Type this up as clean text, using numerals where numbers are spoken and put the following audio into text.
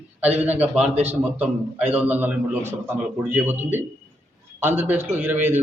అదేవిధంగా భారతదేశం మొత్తం 543 లోక్సభ స్థానాలు పోటీ చేయబోతుంది. ఆంధ్రప్రదేశ్లో 25.